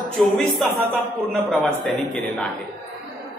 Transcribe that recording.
24 तासाचा पूर्ण प्रवास त्यांनी केलेला आहे.